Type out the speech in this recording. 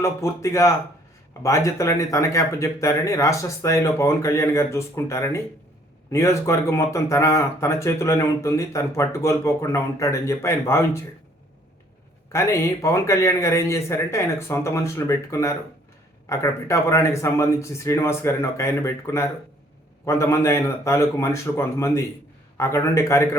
పూర్తిగా బాధ్యతలన్నీ తనకే అప్పచెప్తారని, రాష్ట్ర స్థాయిలో పవన్ కళ్యాణ్ గారు చూసుకుంటారని, నియోజకవర్గం మొత్తం తన చేతిలోనే ఉంటుంది, తను పట్టుకోల్పోకుండా ఉంటాడని చెప్పి ఆయన భావించాడు. కానీ పవన్ కళ్యాణ్ గారు ఏం చేశారంటే ఆయనకు సొంత మనుషులను పెట్టుకున్నారు. అక్కడ పిఠాపురానికి సంబంధించి శ్రీనివాస్ గారిని ఒక ఆయన పెట్టుకున్నారు. కొంతమంది ఆయన తాలూకు మనుషులు కొంతమంది అక్కడ నుండి కార్యక్రమం.